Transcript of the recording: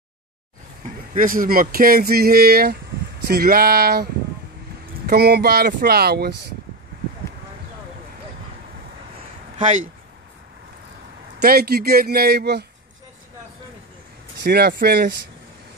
This is Mackenzie here. She live. Come on by the flowers. Hi. Thank you, good neighbor. She not finished?